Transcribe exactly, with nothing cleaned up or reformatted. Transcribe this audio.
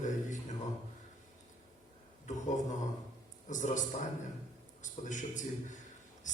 Для їхнього духовного зростання, Господи, щоб ці